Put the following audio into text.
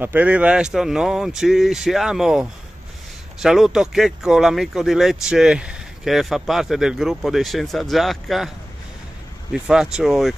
Ma per il resto non ci siamo. Saluto Checco, l'amico di Lecce che fa parte del gruppo dei Senza Giacca. Gli faccio i